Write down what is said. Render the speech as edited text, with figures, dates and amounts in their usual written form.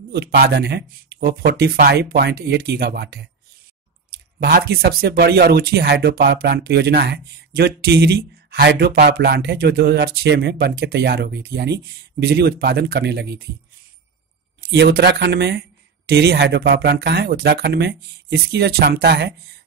उत्पादन है वो 45.8 गीगावाट है। भारत की सबसे बड़ी और ऊंची hydro power plant परियोजना है जो टिहरी hydro power plant है, जो 2006 में बनके तैयार हो गई थी, यानी बिजली उत्पादन करने लगी थी। ये उत्तराखंड में है। टिहरी hydro power plant कहाँ है? उत्तराखंड में। इसकी जो क्षमता है